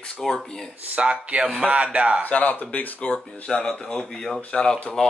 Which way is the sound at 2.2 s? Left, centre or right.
Left.